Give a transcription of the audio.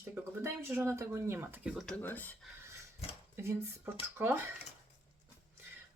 Takiego. Wydaje mi się, że ona tego nie ma, takiego czegoś. Więc spoczko.